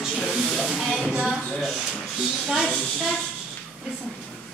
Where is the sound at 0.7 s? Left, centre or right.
Centre.